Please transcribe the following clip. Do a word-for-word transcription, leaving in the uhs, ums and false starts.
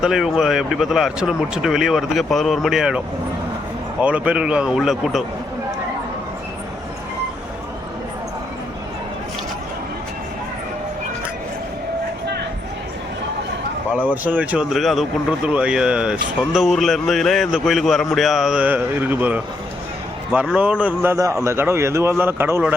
பார்த்தாலும் இவங்க எப்படி பார்த்தாலும் அர்ச்சனை முடிச்சுட்டு வெளியே வர்றதுக்கே பதினோரு மணி ஆகிடும். அவ்வளோ பேர் இருக்காங்க உள்ள கூட்டம். பல வருஷம் கழிச்சு வந்திருக்கு. அதுவும் குன்றத்தூர் ஐயா, சொந்த ஊரில் இருந்ததுன்னா இந்த கோயிலுக்கு வர முடியாத இருக்கு பாருங்க. வரணும்னு இருந்தால் தான் அந்த கடவுள் எதுவாக இருந்தாலும் கடவுளோட.